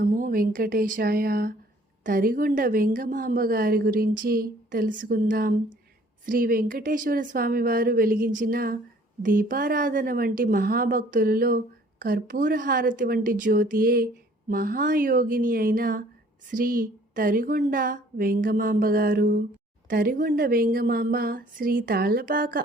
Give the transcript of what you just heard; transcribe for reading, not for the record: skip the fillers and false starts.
నమో వెంకటేశాయ. తరిగొండ వెంగమాంబ గారి గురించి తెలుసుకుందాం. శ్రీ వెంకటేశ్వర స్వామి వారు వెలిగించిన దీపారాధన వంటి మహాభక్తులలో కర్పూర హారతి వంటి జ్యోతియే మహాయోగిని అయిన శ్రీ తరిగొండ వెంగమాంబ గారు. తరిగొండ వెంగమాంబ శ్రీ తాళ్లపాక.